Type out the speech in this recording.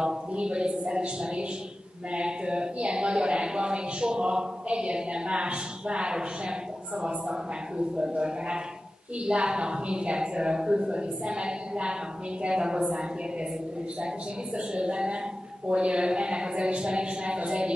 Díj, vagy ez az elismerés, mert ilyen nagy arányban még soha egyetlen más város sem szavaztak meg külföldről. Tehát így látnak minket külföldi szemek, így látnak minket a hozzánk érkező turisták. És én biztos vagyok benne, hogy ennek az elismerésnek az egyik